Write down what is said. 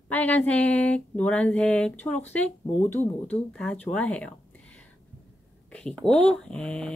빨간색, 노란색, 초록색 모두 모두 다 좋아해요. 그리고